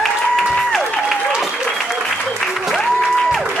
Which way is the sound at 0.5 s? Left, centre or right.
Centre.